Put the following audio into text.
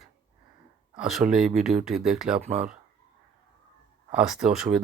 আসলে এই ভিডিওটি দেখলে আপনার আসতে অসুবিধা।